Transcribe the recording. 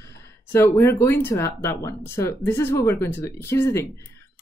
So we're going to add that one. So this is what we're going to do. Here's the thing.